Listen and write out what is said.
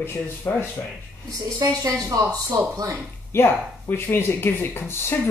Which is very strange. It's very strange for a slow plane. Yeah, which means it gives it considerable.